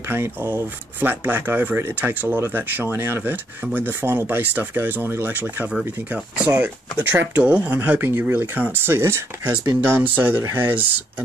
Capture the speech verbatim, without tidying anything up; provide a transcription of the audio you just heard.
Paint of flat black over it, it takes a lot of that shine out of it, and when the final base stuff goes on, it'll actually cover everything up. So the trapdoor, I'm hoping you really can't see it, has been done so that it has an